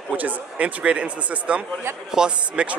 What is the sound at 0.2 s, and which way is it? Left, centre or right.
Speech, centre.